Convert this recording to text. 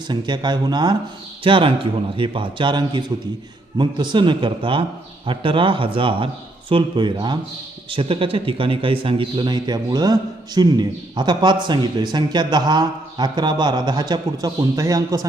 संख्या काय होणार? चार अंकी होणार. हे पहा, चार अंकीच होती. मग तसं न करता 18,000 स्वल्पविराम, शतकाच्या ठिकाणी काही सांगितलं नाही, त्यामुळं शून्य. आता पाच सांगितलंय. संख्या 10, 11, 12, 10च्या पुढचा कोणताही अंक.